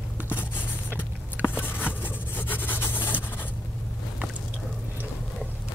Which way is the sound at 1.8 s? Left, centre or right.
Left.